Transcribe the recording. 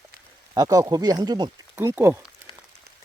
아까 고비 한 주먹 끊고.